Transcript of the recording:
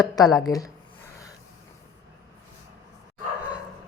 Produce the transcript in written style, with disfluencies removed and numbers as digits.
पत्ता लागेल.